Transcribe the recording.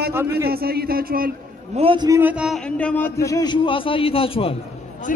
አሳይታችኋል። ሞት ቢመጣ እንደማትሸሹ አሳይታችኋል።